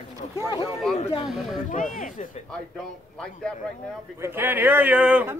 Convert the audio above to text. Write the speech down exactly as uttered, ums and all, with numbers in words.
Right now, a lot of it's preliminary, but I don't like that right now because We can't hear you.